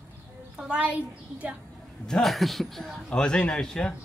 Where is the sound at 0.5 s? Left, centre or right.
Centre.